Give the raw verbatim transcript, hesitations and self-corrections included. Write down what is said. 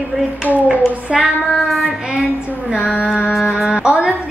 Favorite ko, salmon and tuna. All of